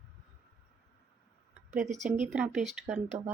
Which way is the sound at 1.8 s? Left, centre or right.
Right.